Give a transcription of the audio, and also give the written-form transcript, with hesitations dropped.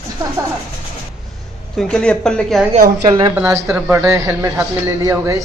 तो इनके लिए एप्पल लेके आएंगे। अब हम चल रहे हैं बनारस की तरफ बढ़ रहे हैं। हेलमेट हाथ में ले लिया हूँ गाइस।